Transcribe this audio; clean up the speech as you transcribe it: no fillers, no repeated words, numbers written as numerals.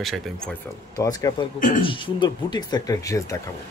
সাথে আমি ফয়সাল। তো আজকে আপনাদের খুব সুন্দর বুটিক্স একটা ড্রেস দেখাবো।